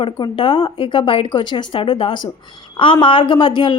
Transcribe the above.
పడుకుంటా ఇక బయటకు వచ్చేస్తాడు దాసు. ఆ మార్గ మధ్యంలో.